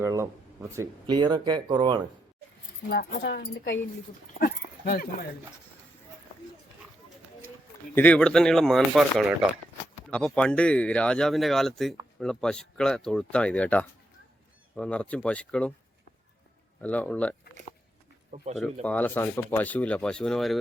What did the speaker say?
വെള്ളം കുറച്ച് ക്ലിയറൊക്കെ കുറവാണ്. ഇത് ഇവിടെ തന്നെയുള്ള മാൻ പാർക്കാണ് കേട്ടോ. അപ്പോൾ പണ്ട് രാജാവിന്റെ കാലത്ത് ഉള്ള പശുക്കളെ തൊഴുത്താണ് ഇത് കേട്ടോ. അപ്പോൾ നിറച്ചും പശുക്കളും എല്ലാം ഉള്ള ഒരു പാലസാണ്. ഇപ്പൊ പശുവില്ല, പശുവിനെ വരവ്.